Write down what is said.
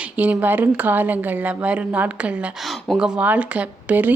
இனி வரும் காலங்களில், வரும் நாட்களில் உங்கள் வாழ்க்கை பெரிய.